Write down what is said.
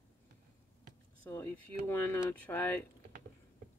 So if you wanna try.